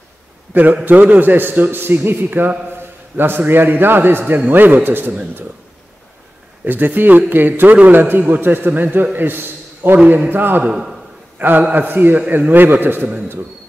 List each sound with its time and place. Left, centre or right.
0.8 s a man's voice: right
6.6 s a man's voice: right
10.6 s a man's voice: centre
11.3 s a man's voice: right